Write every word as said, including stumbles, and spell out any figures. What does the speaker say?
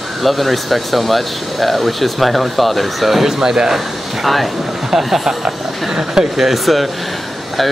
love and respect so much, uh, which is my own father. So here's my dad. Hi. Okay, so.